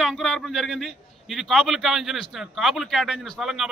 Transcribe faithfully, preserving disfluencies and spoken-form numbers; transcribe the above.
అంకురార్పణ జరిగింది. ఇది కాపులు కేటాయించిన కాపులు కేటాయించిన స్థలం కాబట్టి.